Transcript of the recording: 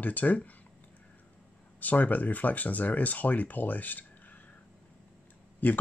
To. Sorry about the reflections there, it is highly polished. You've